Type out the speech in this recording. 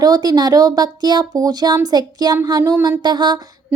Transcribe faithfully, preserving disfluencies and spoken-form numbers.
కరోతి నరో భక్త్యా పూజాం శక్త్యాం హనుమంతః.